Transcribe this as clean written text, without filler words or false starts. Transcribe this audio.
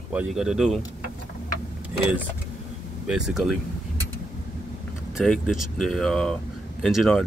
What you gotta do is basically take the engine oil.